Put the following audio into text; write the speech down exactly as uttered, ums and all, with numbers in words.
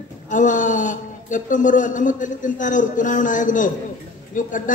ಅವ ಸೆಪ್ಟೆಂಬರ್ ನಮಗೆ ತಲೆ ತಿಂತಾರ ಅವ್ರು ಚುನಾವಣಾ ಆಯೋಗದವ್ರು. ನೀವು ಕಡ್ಡಾಯ.